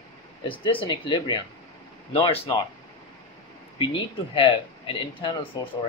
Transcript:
Is this an equilibrium? No, it's not. We need to have an internal force or